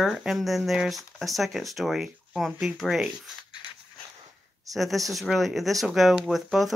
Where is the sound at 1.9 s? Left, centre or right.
Centre.